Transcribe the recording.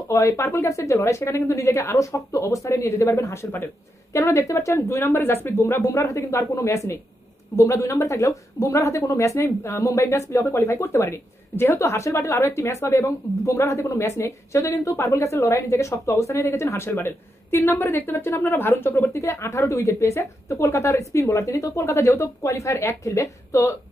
Purple ক্যাপসের যে লড়াই সেখানে কিন্তু নিজেকে আরো শক্ত অবস্থানে নিয়ে যেতে পারবেন হর্ষল প্যাটেল। কেননা দেখতে পাচ্ছেন 2 নম্বরে জাসপ্রীত বুমরা, বুমরার হাতে কিন্তু আর কোনো ম্যাচ নেই। বুমরা 2 নম্বরে থাকলেও বুমরার হাতে কোনো ম্যাচ নেই, মুম্বাই ইন্ডিয়ান্স প্লে অফে কোয়ালিফাই করতে পারেনি। যেহেতু হর্ষল প্যাটেল আরো একটি ম্যাচ পাবে এবং বুমরার হাতে কোনো ম্যাচ নেই, সেহেতু কিন্তু পার্পল ক্যাপসের লড়াই নিজেকে শক্ত অবস্থানে রেখেছেন হর্ষল প্যাটেল। 3 নম্বরে দেখতে পাচ্ছেন আপনারা বরুণ চক্রবর্তীকে 18টি উইকেট পেয়েছে। তো কলকাতার স্পিন বোলার তিনি। তো কলকাতা যেহেতু কোয়ালিফায়ার 1 খেলবে, তো